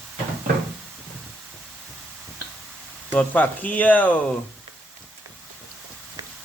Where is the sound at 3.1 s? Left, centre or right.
Left.